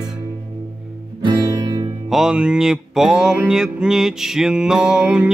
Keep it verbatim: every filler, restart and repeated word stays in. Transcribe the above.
Он не помнит ни чиновника.